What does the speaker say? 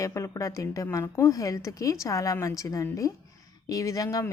చేపలు కూడా తింటే మనకు హెల్త్కి చాలా మంచిదండి. ఈ విధంగా.